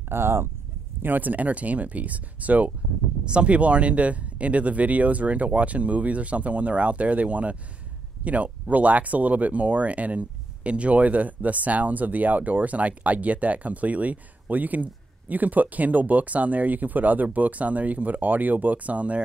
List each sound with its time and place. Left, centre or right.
0.1 s speech: right
1.0 s speech: right
3.3 s speech: right